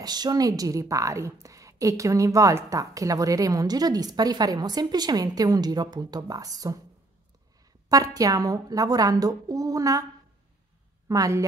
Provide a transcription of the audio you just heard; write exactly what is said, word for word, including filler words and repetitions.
Nei giri pari e che ogni volta che lavoreremo un giro dispari faremo semplicemente un giro a punto basso. Partiamo lavorando una maglia.